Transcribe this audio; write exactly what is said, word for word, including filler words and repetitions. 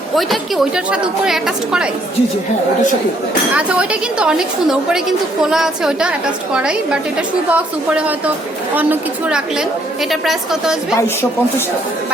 ওইটা কি ওইটার সাথে উপরে অ্যাটাচ করাই? জি জি হ্যাঁ, ওটার সাথে। আচ্ছা, ওইটা কিন্তু অনেক সুন্দর, উপরে কিন্তু খোলা আছে, ওইটা অ্যাটাচ করাই, বাট এটা শু বক্স, উপরে হয়তো অন্য কিছু রাখলেন। এটা প্রাইস কত আসবে? বাইশশো পঞ্চাশ টাকা।